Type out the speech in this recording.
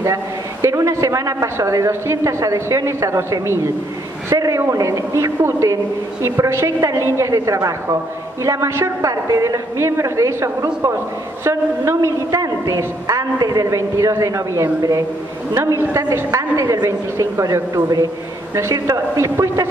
Que en una semana pasó de 200 adhesiones a 12.000. Se reúnen, discuten y proyectan líneas de trabajo. Y la mayor parte de los miembros de esos grupos son no militantes antes del 22 de noviembre, no militantes antes del 25 de octubre, ¿no es cierto? Dispuestas.